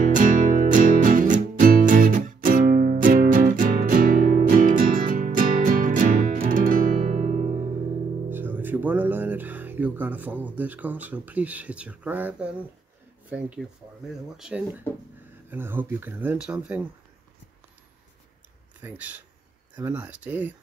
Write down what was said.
So if you want to learn it, you gotta follow this course. So please hit subscribe, and thank you for watching. And I hope you can learn something. Thanks. Have a nice day.